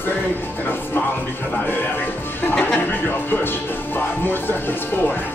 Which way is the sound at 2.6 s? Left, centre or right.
Left.